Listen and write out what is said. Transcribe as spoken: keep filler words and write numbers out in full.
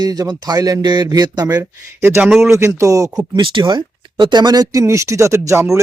যেমন থাইল্যান্ডের, ভিয়েতনামের, এই জামরুলগুলো কিন্তু খুব মিষ্টি হয়। তো তেমন একটি মিষ্টি জাতের জামরুল।